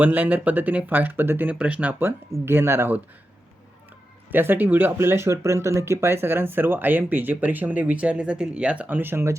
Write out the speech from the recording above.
One liner पद्धतीने, fast पद्धतीने प्रश्न आपण घेणार आहोत. त्यासाठी व्हिडिओ आपल्याला शेवटपर्यंत नक्की पाहायचा, कारण सर्व IMP जे परीक्षेमध्ये विचारले जातील याच अनुषंगाचे.